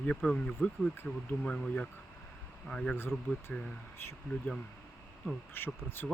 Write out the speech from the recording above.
Є певні виклики, от думаємо, як зробити, щоб людям, ну, щоб працювати.